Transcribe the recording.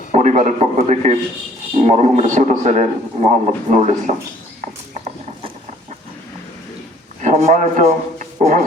পরিবারের পক্ষ থেকে মরহুমের ছোট ছেলে মোহাম্মদ নুরুল ইসলাম। সম্মানিত।